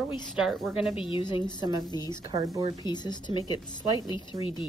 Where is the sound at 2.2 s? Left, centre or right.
Centre.